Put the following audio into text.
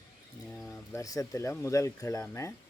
வருஷத்தில் முதல் கிழமை.